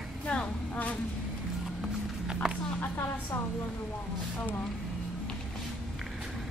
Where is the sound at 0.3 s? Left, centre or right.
Left.